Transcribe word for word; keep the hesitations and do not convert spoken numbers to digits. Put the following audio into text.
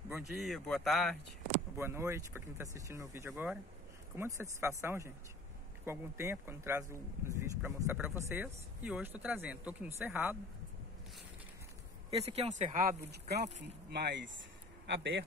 Bom dia, boa tarde, boa noite para quem está assistindo meu vídeo agora. Com muita satisfação, gente, com algum tempo, quando trazo uns vídeos para mostrar para vocês. E hoje estou trazendo, estou aqui no cerrado. Esse aqui é um cerrado de campo mais aberto.